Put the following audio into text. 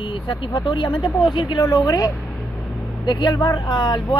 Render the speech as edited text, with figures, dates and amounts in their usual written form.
Satisfactoriamente puedo decir que lo logré. Dejé al